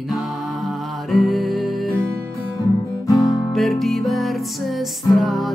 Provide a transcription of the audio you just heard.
Per diverse strade.